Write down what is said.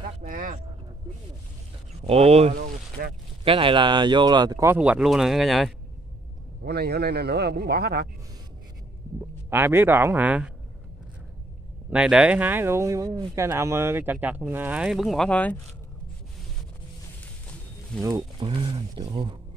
Ôi, cái này là vô là có thu hoạch luôn nè cả nhà ơi. Hôm nay này nữa là bứng bỏ hết hả? Ai biết đâu ổng hả? Này để hái luôn, cái nào mà chặt chặt mình hái bứng bỏ thôi. Trời.